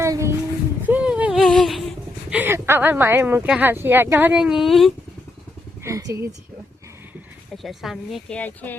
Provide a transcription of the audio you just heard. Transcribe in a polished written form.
আমার মায়ের মুখে হাসি আর ধরেনি। পৌঁছে গেছি। আচ্ছা, সামনে কে আছে?